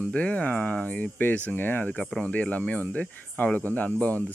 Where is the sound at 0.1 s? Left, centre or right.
Left.